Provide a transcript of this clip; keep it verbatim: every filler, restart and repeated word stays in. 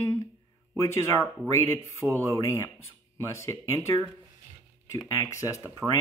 Which is our rated full load amps. Must hit enter to access the parameters.